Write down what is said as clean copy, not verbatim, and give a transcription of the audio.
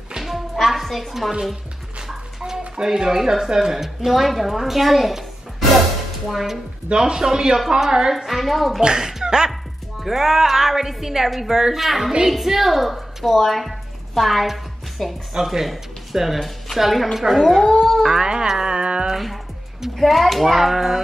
I have 6, mommy. No, you don't. You have 7. No, I don't. I have Count it. 6. Look, 1. Don't show me your cards. I know, but. Girl, I already seen that reverse. Me too. 4, 5, 6. Okay, 7. Sally, how many cards you got? I have Girl, 1.